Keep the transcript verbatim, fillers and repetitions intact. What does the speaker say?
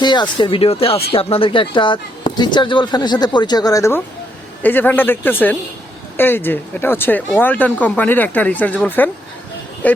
আজকের ভিডিওতে আজকে আপনাদেরকে একটা রিচার্জেবল ফ্যানের সাথে পরিচয় করায় দেবো। এই যে ফ্যানটা দেখতেছেন, এই যে এটা হচ্ছে ওয়ালটন কোম্পানির একটা রিচার্জেবল ফ্যান। এই।